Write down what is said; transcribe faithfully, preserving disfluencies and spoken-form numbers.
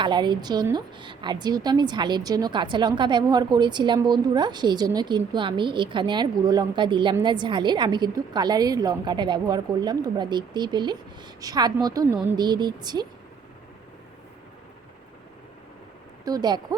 কালারের জন্য। আর যেহেতু আমি ঝালের জন্য কাঁচা লঙ্কা ব্যবহার করেছিলাম বন্ধুরা, সেই জন্য কিন্তু আমি এখানে আর গুঁড়ো লঙ্কা দিলাম না ঝালের, আমি কিন্তু কালারের লঙ্কাটা ব্যবহার করলাম, তোমরা দেখতেই পেলে। স্বাদ মতো নুন দিয়ে দিচ্ছি। তো দেখো।